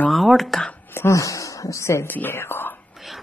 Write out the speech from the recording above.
Ahorca. Ese viejo.